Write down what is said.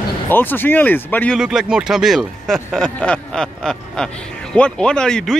Also Sinhalese, but you look like more Tamil. What are you doing?